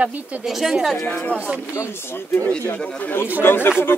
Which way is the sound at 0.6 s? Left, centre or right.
Centre.